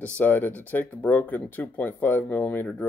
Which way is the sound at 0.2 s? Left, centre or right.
Left.